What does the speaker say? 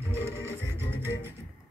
(no speech)